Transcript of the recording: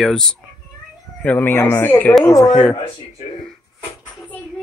Here, let me get over here. I see two.